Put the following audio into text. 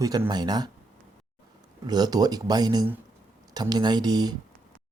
คุยกันใหม่นะ เหลือตั๋วอีกใบนึง ทำยังไงดี